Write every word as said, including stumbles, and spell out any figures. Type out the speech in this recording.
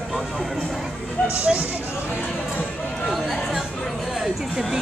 Just a big.